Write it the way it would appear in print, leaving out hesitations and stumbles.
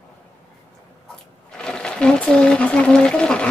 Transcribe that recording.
멸치 다시마 국물을 끓이다가.